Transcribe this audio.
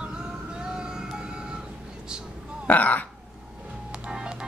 Ah.